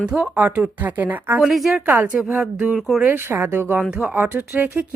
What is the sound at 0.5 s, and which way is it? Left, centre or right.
Speech, right.